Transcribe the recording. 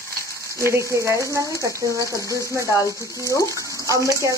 ये देखिए गाइस, मैंने कटे हुए कद्दू इसमें डाल चुकी हूँ। अब मैं क्या